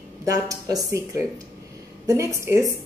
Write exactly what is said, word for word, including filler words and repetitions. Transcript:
that a secret. The next is